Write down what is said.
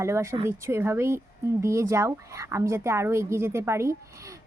ভালোবাসা দিচ্ছ, এভাবেই দিয়ে যাও, আমি যাতে আরও এগিয়ে যেতে পারি।